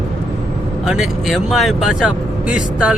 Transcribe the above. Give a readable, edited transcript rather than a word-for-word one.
અને એમાંય પાછા 45.